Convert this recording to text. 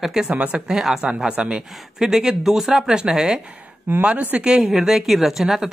करके समझ सकते हैं आसान भाषा में। फिर देखिए दूसरा प्रश्न है, मनुष्य के हृदय की रचना तथा